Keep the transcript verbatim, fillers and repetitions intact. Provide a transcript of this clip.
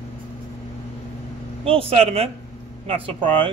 Little sediment, not surprised.